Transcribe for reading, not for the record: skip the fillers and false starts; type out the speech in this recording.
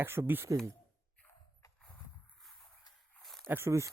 120 KG, 120।